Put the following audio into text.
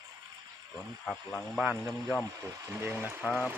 สวนผักหลังบ้านย่อมๆปลูกกินเองนะครับ